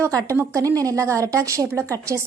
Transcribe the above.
ఒక అట్ట ముక్కని నేను ఇలాగ అరటాక్ షేప్లో కట్ చేసి.